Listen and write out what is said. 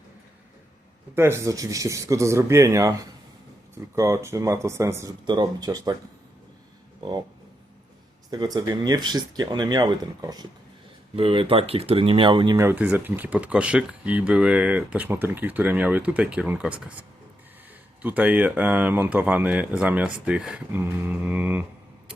To też jest oczywiście wszystko do zrobienia, tylko czy ma to sens, żeby to robić aż tak, bo z tego, co wiem, nie wszystkie one miały ten koszyk. Były takie, które nie miały tej zapinki pod koszyk i były też motorynki, które miały tutaj kierunkowskaz. Tutaj montowany zamiast tych.